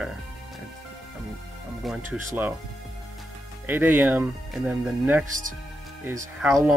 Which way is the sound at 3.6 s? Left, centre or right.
Centre.